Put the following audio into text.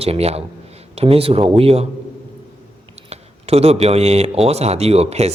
ချင်မရဘူး။ထမင်းဆိုတော့ဝေးရော။ထို့သို့ပြောရင်းဩဇာသီးကိုဖဲ့။